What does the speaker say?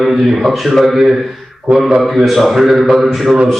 이방인들이 확실하게 구원받기 위해서 할례를 받을 필요는.